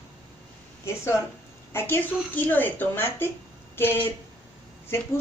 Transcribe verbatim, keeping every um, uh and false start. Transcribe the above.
Que son, aquí es un kilo de tomate que se puso.